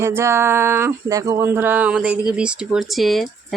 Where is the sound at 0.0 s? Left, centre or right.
Centre.